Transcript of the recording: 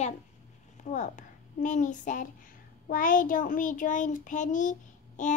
Jump rope, Minnie said. Why don't we join Penny and